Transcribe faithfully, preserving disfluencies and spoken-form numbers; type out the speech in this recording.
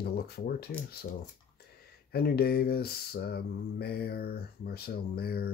To look forward to. So Henry Davis, uh, Mayer, Marcel Mayer.